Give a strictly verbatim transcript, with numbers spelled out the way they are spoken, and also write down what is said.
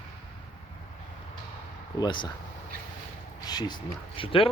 Колеса шість на чотирнадцять.